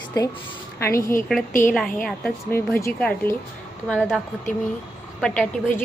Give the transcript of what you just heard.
दिसते. आणि हे इकडे तेल आहे. आताच मी भजी काढली, तुम्हाला दाखवते मी पटाटी भजी.